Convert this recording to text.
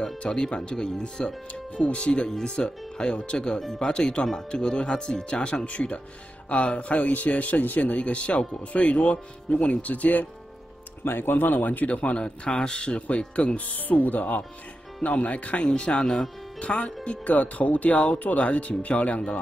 脚底板这个银色，护膝的银色，还有这个尾巴这一段嘛，这个都是他自己加上去的，还有一些渗线的一个效果。所以说，如果你直接买官方的玩具的话呢，它是会更素的啊。那我们来看一下呢，它一个头雕做的还是挺漂亮的啦。